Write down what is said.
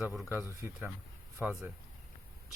Zawór gazu filtrem fazy.